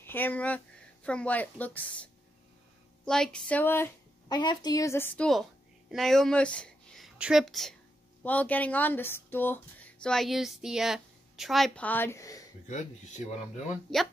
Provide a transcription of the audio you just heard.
Camera from what it looks like. So I have to use a stool, and I almost tripped while getting on the stool, so I used the tripod. We good? You see what I'm doing? Yep.